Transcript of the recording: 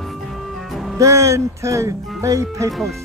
Learn to leave people.